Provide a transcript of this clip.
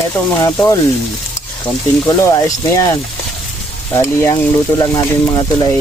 Ito mga tol, konting kulo, ayos na yan. Bali, ang luto lang natin mga tol ay